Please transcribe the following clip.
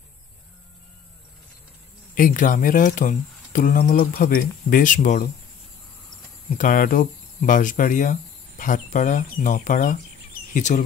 এই গ্রামের আয়তন তুলনামূলকভাবে বেশ বড়। গাড়াডোব, বাঁশবাড়িয়া, ভাটপাড়া, নপাড়া, হিজল।